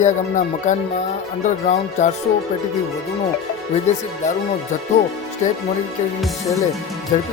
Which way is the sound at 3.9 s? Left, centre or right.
Left.